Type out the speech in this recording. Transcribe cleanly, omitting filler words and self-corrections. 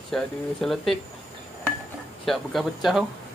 Siap ada selotip. Siap bekas pecah tu.